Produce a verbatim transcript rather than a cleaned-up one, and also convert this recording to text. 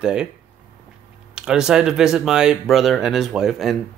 Day, I decided to visit my brother and his wife, and